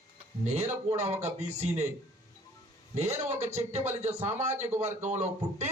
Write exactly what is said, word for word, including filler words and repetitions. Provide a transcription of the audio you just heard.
నేను కూడా ఒక బీసీనే. నేను ఒక శెట్టి బలిజ సామాజిక వర్గంలో పుట్టి.